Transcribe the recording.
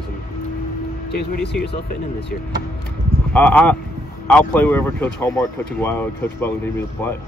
James, where do you see yourself fitting in this year? I'll play wherever Coach Hallmark, Coach Aguayo, and Coach Butler need me to play.